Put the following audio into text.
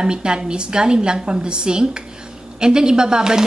Gamit natin is galing lang from the sink. And then, ibababad.